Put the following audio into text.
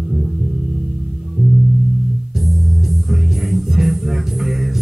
Creative left is.